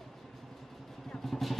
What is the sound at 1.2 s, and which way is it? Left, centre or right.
Vehicle, centre.